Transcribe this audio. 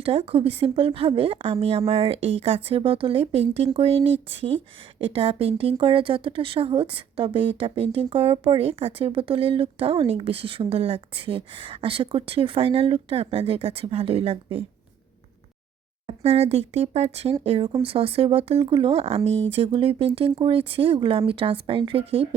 খুবই সিম্পলভাবে আমি আমার এই কাচের বোতলে পেন্টিং করে নিচ্ছি। এটা পেন্টিং করা যতটা সহজ, তবে এটা পেন্টিং করার পরে কাচের বোতলের লুকটা অনেক বেশি সুন্দর লাগছে। আশা করছি ফাইনাল লুকটা আপনাদের কাছে ভালোই লাগবে। আপনারা দেখতেই পাচ্ছেন এরকম সসের বোতলগুলো আমি যেগুলোই পেন্টিং করেছি এগুলো আমি ট্রান্সপারেন্ট রেখেই।